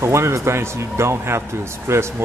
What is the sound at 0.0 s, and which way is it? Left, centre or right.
Speech, right.